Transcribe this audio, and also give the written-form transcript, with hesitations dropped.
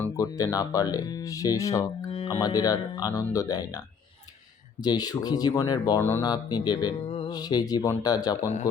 করতে না পারলে সেই শখ আমাদের আর আনন্দ দেয় না। যেই সুখী জীবনের বর্ণনা আপনি দেবেন, সেই জীবনটা যাপন।